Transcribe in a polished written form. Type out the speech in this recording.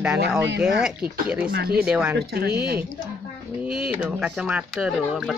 Dane Oge, Kiki, Rizky, Dewanti. Wih, do kacamata do.